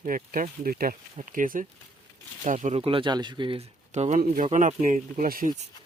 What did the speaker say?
একটা দুইটা আটকে গেছে, তারপর ওগুলো জালে শুকিয়ে গেছে। তখন যখন আপনি এগুলো।